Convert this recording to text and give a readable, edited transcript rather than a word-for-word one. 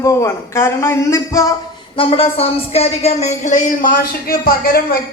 പോവാണ്. കാരണം ഇന്നിപ്പോ നമ്മുടെ സാംസ്കാരിക മേഖലയിൽ മാഷിക്ക് പകരം.